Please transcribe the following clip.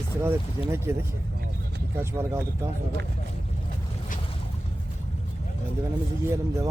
İstirahat ettik, yemek yedik. Birkaç balık aldıktan sonra eldivenimizi giyelim, devam.